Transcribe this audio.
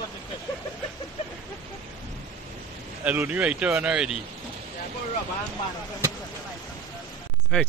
Alone right on already. Right,